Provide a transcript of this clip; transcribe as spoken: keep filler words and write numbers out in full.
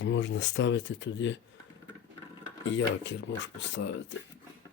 Можна ставити туди якір, можеш поставити.